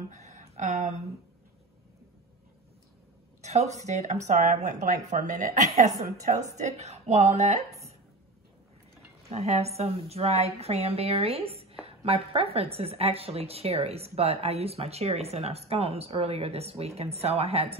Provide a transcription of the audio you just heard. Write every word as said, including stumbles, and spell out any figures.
Um, toasted, I'm sorry, I went blank for a minute. I have some toasted walnuts. I have some dried cranberries. My preference is actually cherries, but I used my cherries in our scones earlier this week, and so I had some.